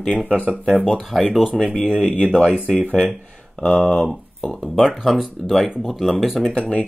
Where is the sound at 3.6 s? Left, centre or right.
Left.